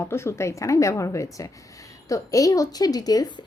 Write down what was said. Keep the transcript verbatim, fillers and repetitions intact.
মতো সুতা এখানে ব্যবহার হয়েছে। তো এই হচ্ছে ডিটেলস।